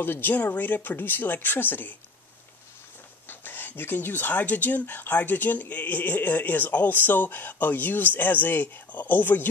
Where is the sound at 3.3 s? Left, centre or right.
Left.